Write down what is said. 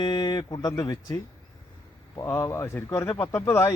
കൊണ്ടുവന്ന് വെച്ച് ശരിക്കും പറഞ്ഞാൽ 19ആയി.